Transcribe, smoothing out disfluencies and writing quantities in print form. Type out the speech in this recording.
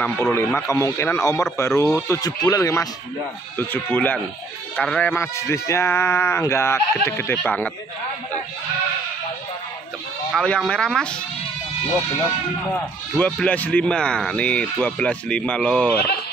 65, kemungkinan umur baru 7 bulan ya, Mas. 7 bulan. Karena emang jenisnya nggak gede-gede banget. Kalau yang merah, Mas? 12,5. 12,5 nih, 12,5 lur.